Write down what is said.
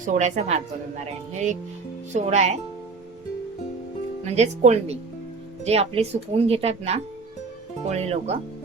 सोड्याचा भात बनवणार आहे. हे एक सोडा आहे, म्हणजेच कोळंबी, जे आपले सुकवून घेतात ना कोळी लोक.